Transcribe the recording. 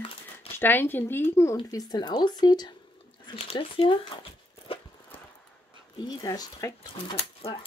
Steinchen liegen und wie es dann aussieht. Das ist das hier. Da streckt drunter.